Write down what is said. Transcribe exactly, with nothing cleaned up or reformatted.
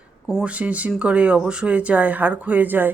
কোমর শিনশিন করে, অবশ হয়ে যায়, হাড় ক্ষয়ে যায়।